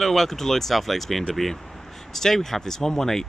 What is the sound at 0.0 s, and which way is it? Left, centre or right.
Speech, centre.